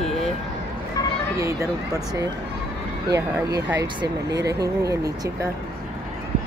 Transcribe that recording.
ये इधर ऊपर से यहाँ ये हाइट से मैं ले रही हूँ, ये नीचे का।